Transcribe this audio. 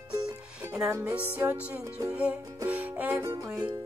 And I miss your ginger hair and the way.